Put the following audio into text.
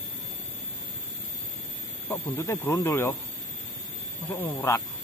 Kok buntutnya brondol ya? Masuk ngurak.